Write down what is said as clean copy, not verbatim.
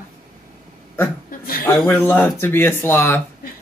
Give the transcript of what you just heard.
I would love to be a sloth.